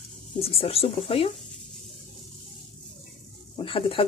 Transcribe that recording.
نمسك سرسوب رفيع ونحدد حجم.